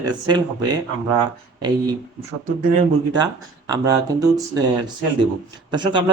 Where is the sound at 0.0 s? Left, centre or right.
Centre.